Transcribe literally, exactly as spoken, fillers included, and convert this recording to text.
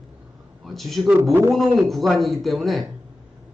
어, 주식을 모으는 구간이기 때문에.